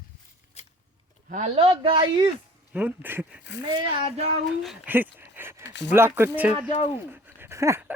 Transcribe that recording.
Hello guys, मैं आ जाऊं। Block করছে। मैं आ जाऊं।